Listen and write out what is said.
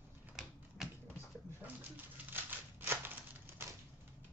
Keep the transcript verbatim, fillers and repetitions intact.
Chaos Titan Tracker.